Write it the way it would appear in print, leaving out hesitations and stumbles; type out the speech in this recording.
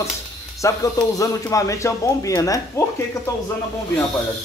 Sabe que eu tô usando ultimamente a bombinha, né? Por que que eu tô usando a bombinha, rapaziada?